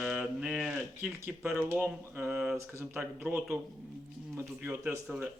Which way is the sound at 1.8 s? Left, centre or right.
Right.